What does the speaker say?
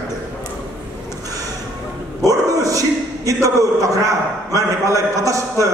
बढ्दो शीत युद्धको टकरावमा नेपाललाई तटस्थ।